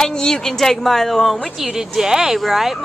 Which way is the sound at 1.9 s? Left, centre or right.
Centre.